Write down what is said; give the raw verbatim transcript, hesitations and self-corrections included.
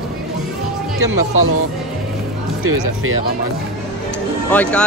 Give him a follow. Do us a favour, man. Alright, guys.